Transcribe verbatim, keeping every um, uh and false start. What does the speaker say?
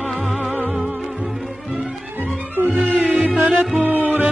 Ditele pure.